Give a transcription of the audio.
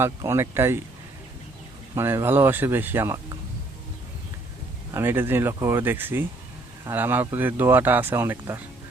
অনেকটাই মানে ভালোবাসে বেশি আমাকে। আমি এটা জিনিস লক্ষ্য করে দেখছি। আর আমার প্রতি দোয়াটা আছে অনেক তার।